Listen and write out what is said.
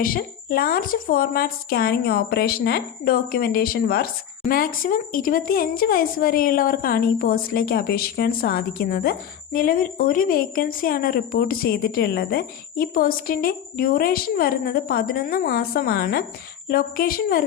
Large format scanning operation and documentation works. Maximum 25 വയസ്സ് വരെയുള്ളവർക്കാണ് ഈ പോസ്റ്റിലേക്ക് അപേക്ഷിക്കാൻ സാധിക്കുന്നത്. നിലവിൽ ഒരു വേക്കൻസിയാണ് റിപ്പോർട്ട് ചെയ്തിട്ടുള്ളത്. ഈ പോസ്റ്റിന്റെ ഡ്യൂറേഷൻ വരുന്നത് 11 മാസമാണ്. ലൊക്കേഷൻ വരുന്നത്.